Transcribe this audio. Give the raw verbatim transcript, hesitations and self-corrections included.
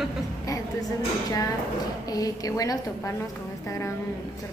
Entonces, mucha, eh, qué bueno toparnos con esta gran sorpresa.